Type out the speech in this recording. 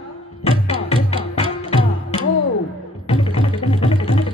Thetta thetta thetta. O.